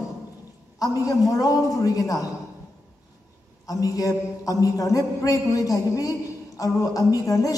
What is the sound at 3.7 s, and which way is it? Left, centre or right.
A man's voice, left.